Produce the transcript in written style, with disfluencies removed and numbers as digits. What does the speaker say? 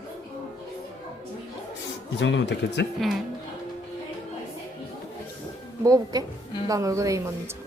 이 정도면 됐겠지? 응. 먹어볼게. 난 얼그레이 먼저.